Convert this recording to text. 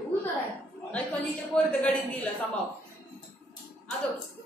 ಐಕೊಂಜಿಚೆ ಕೋರಿದ ಗಡಿಂದಿಲ್ಲ ಸಂಭವ ಅದು.